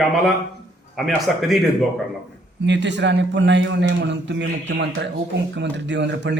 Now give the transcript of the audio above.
आम्ही असा कधी भेदभाव करणार नाही. नितेश राणे पुन्हा येऊ नये म्हणून तुम्ही मुख्यमंत्री, उपमुख्यमंत्री देवेंद्र फडणवीस.